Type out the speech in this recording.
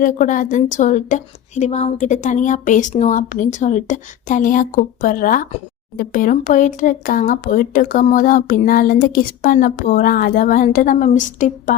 கூடாதுன்னு சொல்லிட்டு சரி வா அவங்கக்கிட்ட தனியாக பேசணும் அப்படின்னு சொல்லிட்டு தனியாக கூப்பிட்றா. ரெண்டு பேரும் போயிட்டுருக்காங்க. போயிட்டுருக்கும் போது அவன் பின்னாலேருந்து கிஸ் பண்ண போகிறான். அதை வந்துட்டு நம்ம மிஸ்டி.